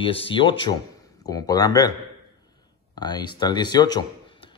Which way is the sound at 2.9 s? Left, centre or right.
Centre.